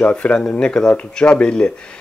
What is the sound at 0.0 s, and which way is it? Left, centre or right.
Speech, centre.